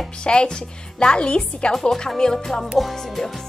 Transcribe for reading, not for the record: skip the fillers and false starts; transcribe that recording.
Snapchat da Alice, que ela falou: Camila, pelo amor de Deus,